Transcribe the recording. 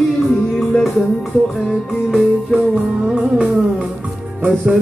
लगन तो ऐ दिले जवां असर।